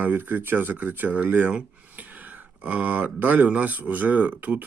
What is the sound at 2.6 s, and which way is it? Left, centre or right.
Speech, right.